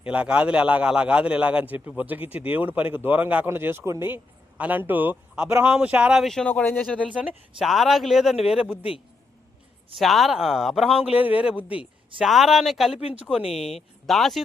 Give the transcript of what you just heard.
ఇలా కాదులే అలాగా, అలా కాదులే ఇలాగా అని చెప్పి బుజ్జగిచ్చి దేవుని పనికి దూరం కాకుండా చేసుకోండి అని అంటూ అబ్రహాము శారా విషయంలో కూడా ఏం చేశాడో తెలుసండి? శారాకి లేదండి వేరే బుద్ధి, అబ్రహాముకు లేదు వేరే బుద్ధి. శారాని కల్పించుకొని దాసి.